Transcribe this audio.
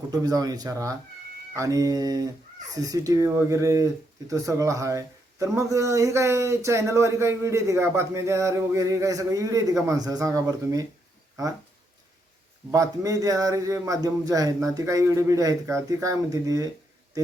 कुठं बी जाऊन विचारा. आणि CCTV वगैरे तिथं सगळं आहे. तर मग हे काय चॅनलवाली काही वेळ येते का? बातम्या देणारे वगैरे काय सगळं इडे येते का माणसं? सांगा बरं तुम्ही. हां, बातमी देणारे जे माध्यम जे आहेत ना, ते काही इडे बिडे आहेत का? ते काय म्हणते ते?